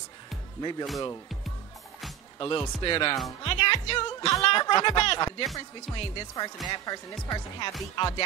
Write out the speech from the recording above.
Maybe a little stare down. I got you. I learned from the best. The difference between this person and that person, this person have the audacity.